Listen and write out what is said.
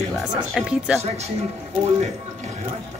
Glasses and pizza. Sexy or lit?